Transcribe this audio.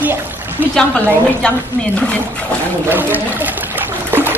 វាចង់ប្រឡែងវាចង់នេះ។